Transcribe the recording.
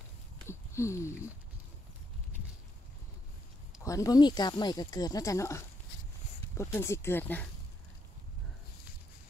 ขอนบ่มีกาบไม้ก็เกิดเนาะจ้ะเนาะ พุดเพิ่นสิเกิดนะ